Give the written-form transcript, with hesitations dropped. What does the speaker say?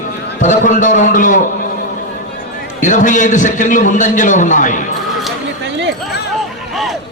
11వ రౌండ్లో 25 సెకండ్లు ముందంజలో ఉన్నాయి.